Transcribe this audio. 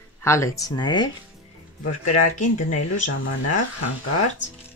Հալեցնել, որ կրակին դնելու ժամանակ հանկարծ։